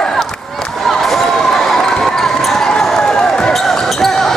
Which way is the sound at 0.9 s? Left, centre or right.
Centre.